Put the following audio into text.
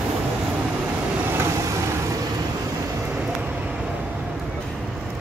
(no speech)